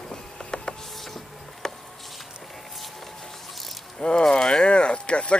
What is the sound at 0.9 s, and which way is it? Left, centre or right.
Printer, centre.